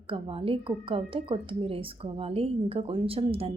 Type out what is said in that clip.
అవ్వాలి. కుక్ అవుతే కొత్తిమీర వేసుకోవాలి. ఇంకా కొంచెం.